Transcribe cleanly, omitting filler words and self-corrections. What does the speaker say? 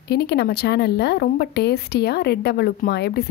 இன்றைக்கி நம்ம சேனலில் ரொம்ப டேஸ்டியாக ரெட் அவல் உப்புமா எப்படி